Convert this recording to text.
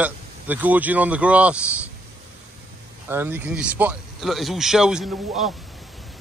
The gorging on the grass, and you can just spot, look, there's all shells in the water.